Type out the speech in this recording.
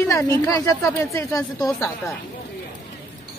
那你看一下照片，这一串是多少的？